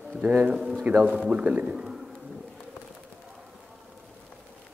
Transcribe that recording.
जो है उसकी दावत को कबूल कर लेते थे।